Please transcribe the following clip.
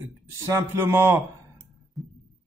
Simplement.